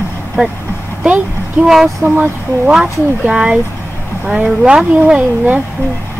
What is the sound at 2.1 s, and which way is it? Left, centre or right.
Speech, right.